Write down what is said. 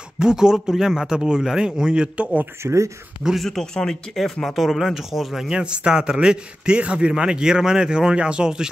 Bu ko'rib turgan motobloklaring 17 ot kuchli 192 F motori bilan jihozlangan statorli Texa firmani Germaniya texnologiya asosida.